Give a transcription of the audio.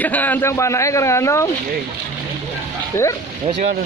Nganteng panake karo ngandong. Nggih. Sip. Ya, silakan.